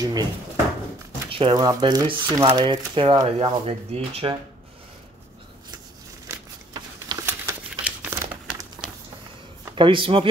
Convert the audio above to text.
C'è una bellissima lettera, vediamo che dice. Carissimo.